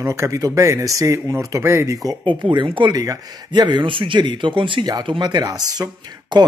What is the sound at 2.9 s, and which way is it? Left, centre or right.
Speech, right.